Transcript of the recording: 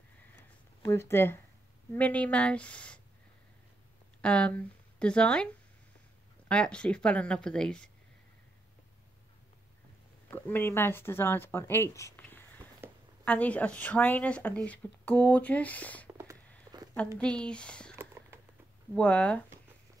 With the Minnie Mouse design. I absolutely fell in love with these. Got Minnie Mouse designs on each. And these are trainers, and these were gorgeous. And these were